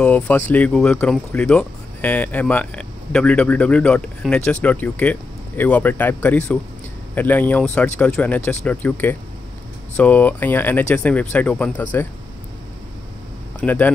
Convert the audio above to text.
તો firstly Google chrome ખોલી દો અને એમાં www.nhs.uk એવું આપણે ટાઈપ કરીશું. એટલે અહીંયા હું સર્ચ કરું છું nhs.uk. સો અહીંયા એનએચએસની વેબસાઇટ ઓપન થશે અને દેન.